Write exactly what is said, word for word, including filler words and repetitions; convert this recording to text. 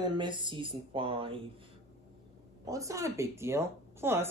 I miss season five. Well, it's not a big deal. Plus,